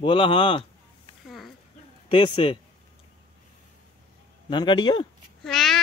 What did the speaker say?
बोला हाँ। हाँ। तेज से। धान काटिया। हाँ।